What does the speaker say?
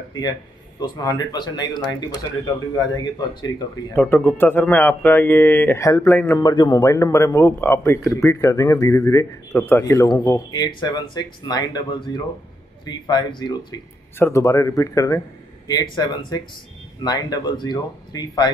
लगती है तो उसमें 100% नहीं तो 90% रिकवरी भी आ जाएगी, तो अच्छी रिकवरी है। डॉक्टर गुप्ता सर, मैं आपका ये हेल्पलाइन नंबर जो मोबाइल नंबर है वो आप एक रिपीट कर देंगे धीरे धीरे, तो ताकि लोगों को। 8769003503। सर दोबारा रिपीट कर दें। 87690035।